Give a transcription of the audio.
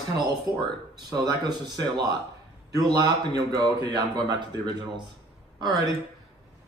Kind of all for it. So that goes to say a lot. Do a lap and you'll go, okay, yeah, I'm going back to the originals. Alrighty.